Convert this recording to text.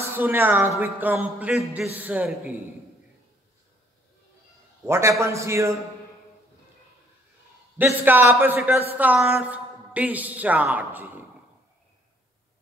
Soon as we complete this circuit, what happens here? This capacitor starts discharging.